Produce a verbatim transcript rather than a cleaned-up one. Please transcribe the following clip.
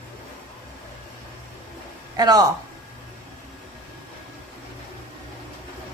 At all.